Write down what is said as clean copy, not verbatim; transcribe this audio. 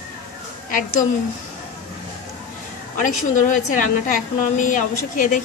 একদম অনেক সুন্দর হয়েছে রান্নাটা। এখনও আমি অবশ্য খেয়ে দেখি।